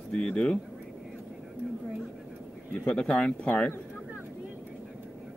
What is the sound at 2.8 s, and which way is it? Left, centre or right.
Speech, centre.